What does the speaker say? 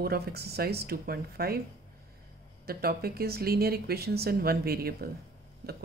Of exercise 2.5. The topic is linear equations in one variable. The